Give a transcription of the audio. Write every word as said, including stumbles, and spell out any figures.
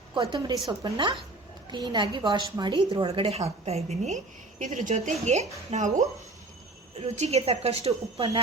ಕೊತ್ತಂಬರಿ ಸೊಪ್ಪನ್ನು ಕ್ಲೀನಾಗಿ ವಾಶ್ ಮಾಡಿ ಇದ್ರೊಳಗಡೆ ಹಾಕ್ತಾ ಇದ್ದೀನಿ. ಇದ್ರ ಜೊತೆಗೆ ನಾವು ರುಚಿಗೆ ತಕ್ಕಷ್ಟು ಉಪ್ಪನ್ನು.